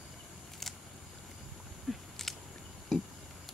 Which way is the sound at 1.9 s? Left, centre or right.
Centre.